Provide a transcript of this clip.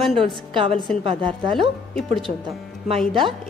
రోల్స్కి కావలసిన పదార్థాలు ఇప్పుడు చూద్దాం. మైదా.